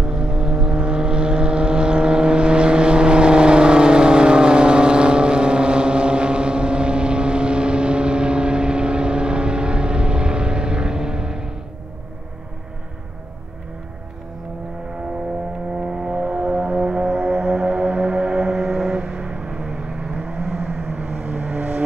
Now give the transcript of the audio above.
(no speech)